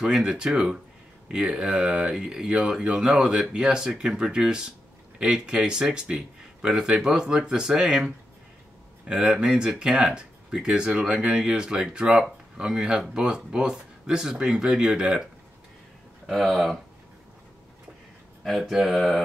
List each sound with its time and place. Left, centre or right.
0.0 s speech: centre
16.3 s speech: centre
18.4 s speech: centre